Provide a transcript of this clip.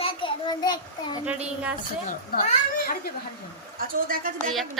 একটা রিং আছে। হারিয়ে যাবে, হারিয়ে যাবে। আচ্ছা, ও দেখাচ্ছে। এই একটা।